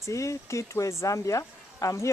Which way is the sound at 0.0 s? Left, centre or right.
Left.